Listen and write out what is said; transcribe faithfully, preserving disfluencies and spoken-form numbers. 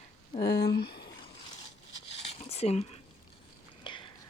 Е, цим.